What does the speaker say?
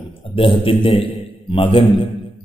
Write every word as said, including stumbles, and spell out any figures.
അദ്ദേഹത്തിന്റെ മകൻ.